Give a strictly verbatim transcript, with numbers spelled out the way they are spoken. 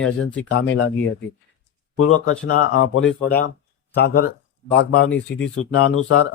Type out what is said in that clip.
Agency કામે લાગી હતી. પૂર્વ કચ્છના અ, પોલીસ વડા સાગર બાગમારની સીધી સૂચના અનુસાર.